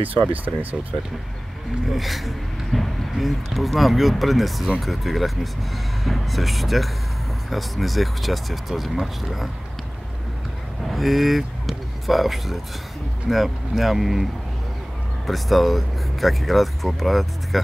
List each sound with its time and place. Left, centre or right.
0.3 s speech: right
1.9 s speech: centre
10.9 s speech: centre
15.2 s speech: centre